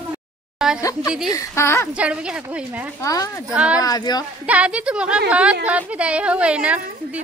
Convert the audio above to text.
और दीदी हाँ झाड़ू के हक हुई मैं। हाँ जब आव्यो। दादी तुमको बहुत बहुत बधाई हो ना।